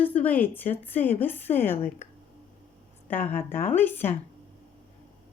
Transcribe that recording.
Зветься цей веселик? Здогадалися?